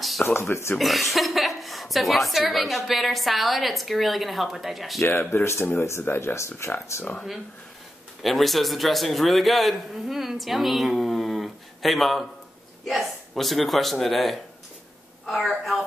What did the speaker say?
A little bit too much. So if you're serving a bitter salad, it's really going to help with digestion. Yeah, bitter stimulates the digestive tract. So. Emery says the dressing's really good. It's yummy. Hey, Mom. Yes. What's a good question of the day? Are